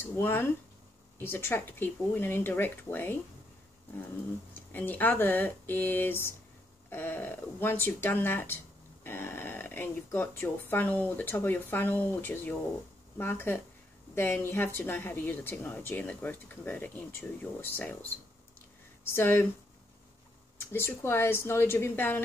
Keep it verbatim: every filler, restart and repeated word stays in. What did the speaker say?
One is attract people in an indirect way, um, and the other is uh, once you've done that uh, and you've got your funnel, the top of your funnel, which is your market, then you have to know how to use the technology and the growth to convert it into your sales. So this requires knowledge of inbound and